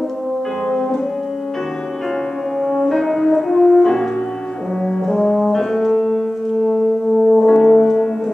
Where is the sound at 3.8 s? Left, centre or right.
Centre.